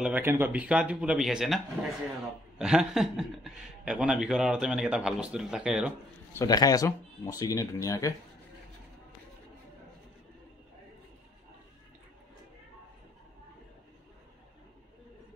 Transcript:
কেনেকুৱা বিষাটো পূৰা বিষাইছে না? একো নাই, বিষৰ আঁৰতে মানে এটা ভাল বস্তু থাকে আৰু। চ' দেখাই আছোঁ মচি কিনে ধুনীয়াকৈ।